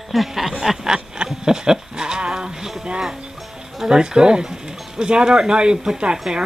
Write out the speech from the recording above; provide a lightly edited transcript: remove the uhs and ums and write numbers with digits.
Look at that. Oh, that's Pretty cool. Good. Was that art? No, you put that there.